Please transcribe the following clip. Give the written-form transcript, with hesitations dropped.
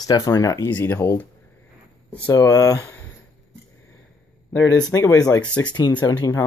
It's definitely not easy to hold. So, there it is. I think it weighs like 16, 17 pounds.